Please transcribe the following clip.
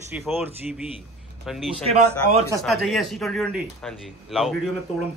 64 GB condition. उसके बाद और सस्ता चाहिए SE 2020। हाँ जी, लाओ। वीडियो में तोड़म।